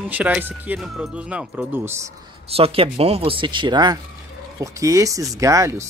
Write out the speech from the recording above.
Não tirar isso aqui, ele não produz? Não, produz. Só que é bom você tirar, porque esses galhos